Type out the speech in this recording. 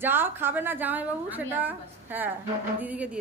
যা খাবে না জামাইবাবু সেটা হ্যাঁ দিদিকে দিয়ে।